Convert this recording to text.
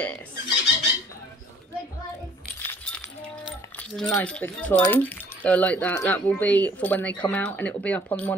This is a nice big toy. So I like that. That will be for when they come out, and it will be up on one